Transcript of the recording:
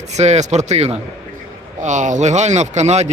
Це спортивна. А легальна в Канаді.